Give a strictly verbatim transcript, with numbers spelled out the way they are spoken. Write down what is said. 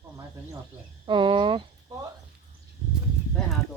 ก็ไม้สัญญาด้วย อ๋อ ได้หาตัว